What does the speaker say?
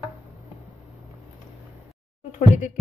तो थोड़ी देर।